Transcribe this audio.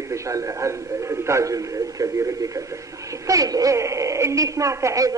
لك هالانتاج الكبير اللي كلفنا. طيب، اللي سمعته أيضا.